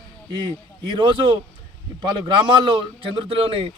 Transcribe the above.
ఈరోజు పలు గ్రామాల్లో చందుర్తిలోని